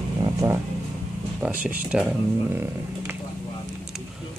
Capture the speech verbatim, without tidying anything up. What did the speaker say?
Apa basis dan.